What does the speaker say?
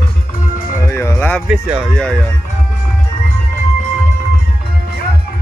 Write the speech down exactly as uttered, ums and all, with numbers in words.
Oh iya, lah habis ya, iya iya.